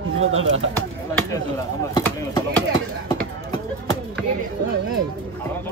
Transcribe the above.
உண்மைதான்டா.